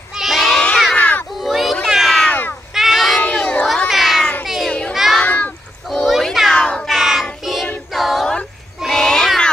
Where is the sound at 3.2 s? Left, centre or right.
Centre.